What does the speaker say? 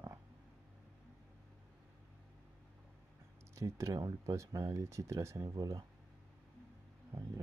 Titre, on lui passe maintenant les titres à ce niveau-là.